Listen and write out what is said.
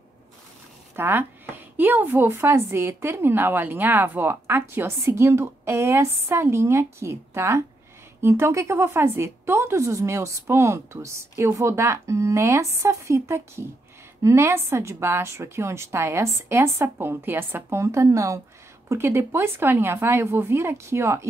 Tá? E eu vou fazer, terminar o alinhavo, ó, aqui, ó, seguindo essa linha aqui, tá? Então, o que que eu vou fazer? Todos os meus pontos, eu vou dar nessa fita aqui. Nessa de baixo aqui, onde tá essa ponta e essa ponta, não. Porque depois que eu alinhavar, eu vou vir aqui, ó, e